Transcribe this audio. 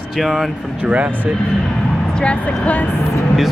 John from Jurassic. Jurassic Quest.